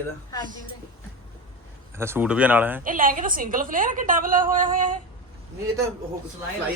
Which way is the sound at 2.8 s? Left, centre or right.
Right.